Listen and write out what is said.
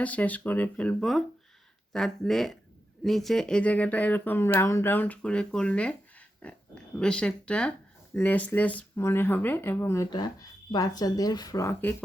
শেষ করে ফেলবো। তাহলে নিচে এই জায়গাটা এরকম রাউন্ড রাউন্ড করে করলে বেশ একটা লেস লেস মনে হবে এবং এটা বাচ্চাদের ফ্রকে।